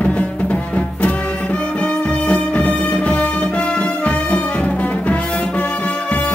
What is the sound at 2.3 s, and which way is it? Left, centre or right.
Music, left.